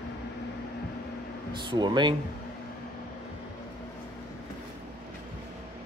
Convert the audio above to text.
Sewer main.